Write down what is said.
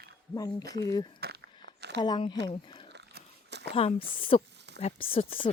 มันคือพลังแห่งความสุขแบบสุดๆ